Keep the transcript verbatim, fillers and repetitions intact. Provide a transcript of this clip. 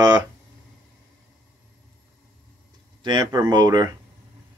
Uh, damper motor.